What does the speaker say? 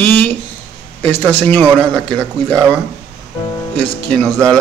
Y esta señora, la que la cuidaba, es quien nos da.